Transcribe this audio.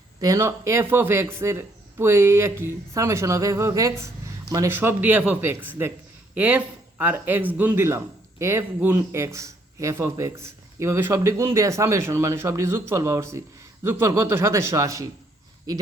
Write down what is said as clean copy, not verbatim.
তেন F of এক্সের কি? Summation of f of x, মানে সব D F of x. দেখ, F R x গুণ দিলাম, এফ গুণ x, F of x, এভাবে সবটি গুণ দেওয়া সামেশন, মানে সবটি যোগফল বা করছি। যোগফল কত? 2780।